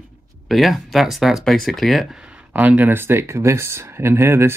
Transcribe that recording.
But yeah, that's basically it. I'm going to stick this in here. This